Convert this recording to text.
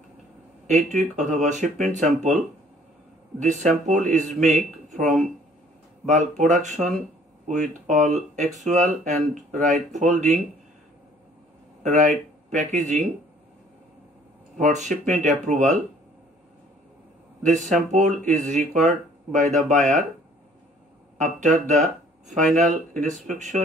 8 week অথবা shipment sample. This sample is made from bulk production with all actual and right folding, right packaging for shipment approval. This sample is required by the buyer after the final inspection.